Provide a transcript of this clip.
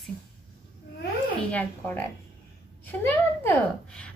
কি আর করার, সুন্দর গন্ধ।